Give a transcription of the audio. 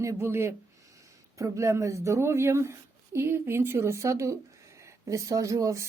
Були проблеми з здоров'ям, і він цю розсаду висаджував.